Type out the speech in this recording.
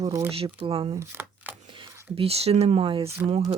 Ворожі плани. Більше немає змоги.